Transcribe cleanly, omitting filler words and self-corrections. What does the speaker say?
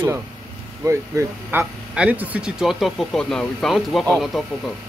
Now. Wait, wait. I need to switch it to autofocus now. If I want to work on autofocus.